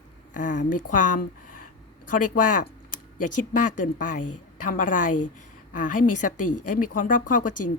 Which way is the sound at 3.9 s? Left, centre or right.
Left.